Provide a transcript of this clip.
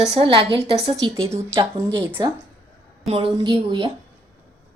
जसं लागेल तसंच इथे दूध टाकून घ्यायचं. मळून घेऊया.